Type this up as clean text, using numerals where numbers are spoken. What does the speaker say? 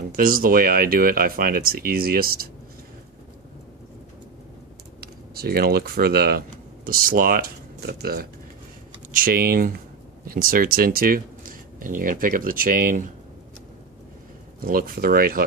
This is the way I do it. I find it's the easiest. So you're going to look for the slot that the chain inserts into, and you're going to pick up the chain and look for the right hook.